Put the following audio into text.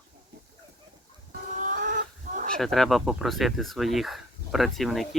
Ще треба попросити своїх працівників.